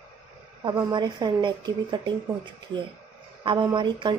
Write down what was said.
अब हमारे फ्रंट नेक की भी कटिंग हो चुकी है। अब हमारी